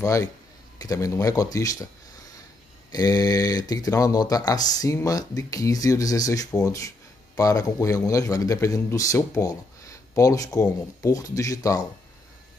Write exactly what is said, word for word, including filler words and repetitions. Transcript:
Vai, que também não é cotista, é, tem que tirar uma nota acima de quinze ou dezesseis pontos para concorrer a algumas das vagas, dependendo do seu polo. Polos como Porto Digital,